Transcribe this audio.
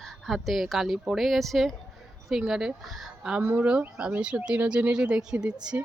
হাতে কালি পড়ে গেছে ফিঙ্গারে, আম্মুরও, আমি তিনজনেরই দেখিয়ে দিচ্ছি।